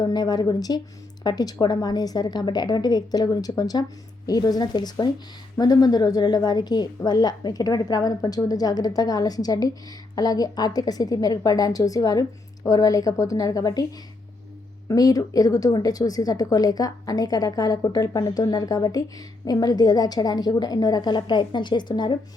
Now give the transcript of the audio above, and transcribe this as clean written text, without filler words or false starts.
ఉన్న వారి గురించి పట్టించుకోవడం మానేశారు. కాబట్టి అటువంటి వ్యక్తుల గురించి కొంచెం ఈ రోజున తెలుసుకొని ముందు ముందు రోజులలో వారికి వల్ల మీకు ఎటువంటి ప్రమాదం పొంచి ఉందో జాగ్రత్తగా ఆలోచించండి. అలాగే ఆర్థిక స్థితి మెరుగుపడడాన్ని చూసి వారు ఓర్వలేకపోతున్నారు. కాబట్టి మీరు ఎదుగుతూ ఉంటే చూసి తట్టుకోలేక అనేక రకాల కుట్రలు పన్నుతున్నారు. కాబట్టి మిమ్మల్ని దిగజార్చడానికి కూడా ఎన్నో రకాల ప్రయత్నాలు చేస్తున్నారు.